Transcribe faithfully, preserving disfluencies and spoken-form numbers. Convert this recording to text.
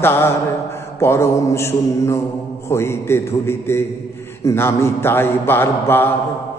তার পরম শূন্য হইতে ধুলিতে নামি তাই বারবার।